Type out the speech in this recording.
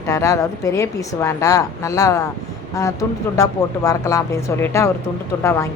அதாவது பெரிய பீஸ் வேண்டாம், நல்லா துண்டு துண்டாக போட்டு வறுக்கலாம் அப்படின்னு சொல்லிட்டு அவர் துண்டு துண்டாக வாங்கி.